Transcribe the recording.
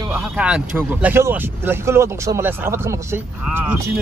Halka aan joogo. Laakiin kolley waad maqashay, malay saxaafadda ka maqashay Jabuuti.